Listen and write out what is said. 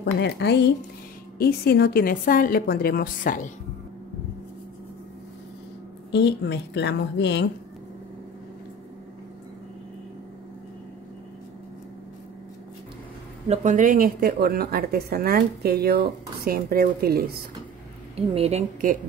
Poner ahí, y si no tiene sal, le pondremos sal. Y mezclamos bien. Lo pondré en este horno artesanal que yo siempre utilizo. Y miren qué